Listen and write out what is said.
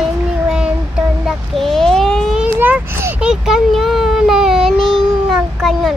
Cañón.